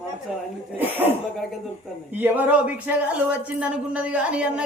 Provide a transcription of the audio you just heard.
ఎవరో భిక్షగాళ్ళు వచ్చిందనుకున్నది కానీ అన్న.